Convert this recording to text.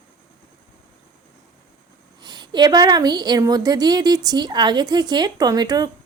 এবার আমি এর মধ্যে দিয়ে দিচ্ছি আগে থেকে টমেটো।